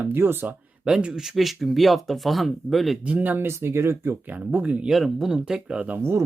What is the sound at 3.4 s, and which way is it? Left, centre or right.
Speech, right.